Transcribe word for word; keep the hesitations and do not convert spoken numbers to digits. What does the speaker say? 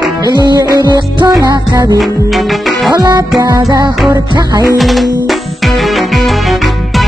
Ciliyo ciriiqtona qabin colaadaada horkacay.